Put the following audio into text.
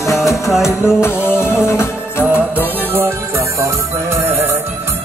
ใจโลกจะดงวันจะต้องแฝง